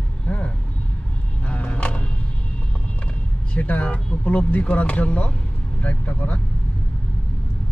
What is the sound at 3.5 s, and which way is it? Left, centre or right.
Speech, left.